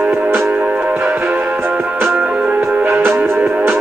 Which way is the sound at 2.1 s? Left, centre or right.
Right.